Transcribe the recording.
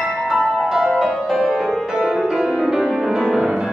(no speech)